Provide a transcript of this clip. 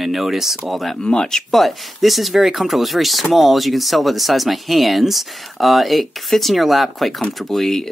Notice all that much. But this is very comfortable. It's very small, as you can tell by the size of my hands. It fits in your lap quite comfortably.